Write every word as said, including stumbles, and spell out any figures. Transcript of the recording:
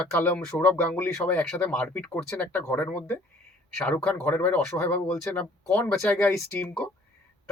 McCullum, Sourav Ganguly সবাই একসাথে মারপিট করছেন একটা ঘরের মধ্যে। শাহরুখ খান ঘরের বাইরে অসহায়ভাবে বলছেন, "अब कौन बचाएगा इस टीम को?"